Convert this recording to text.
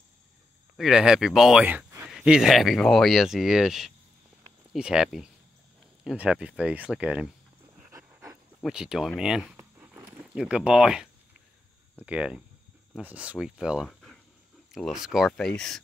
Look at that happy boy. He's a happy boy, yes he is. He's happy. His happy face. Look at him. What you doing, man? You a good boy. Look at him. That's a sweet fella. A little scar face.